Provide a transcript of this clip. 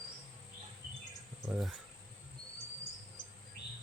बघा.